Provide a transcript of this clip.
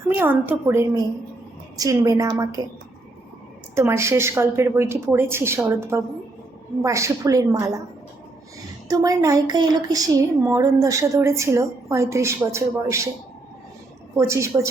আমি অন্তপুরের মেয়ে, চিনবে না আমাকে। তোমার শেষ গল্পের বইটি পড়েছি শরৎবাবু, বাসি ফুলের মালা। তোমার নায়িকা এলোকেশী মরণ দশা ধরেছিল 35 বছর বয়সে। 25 বছর।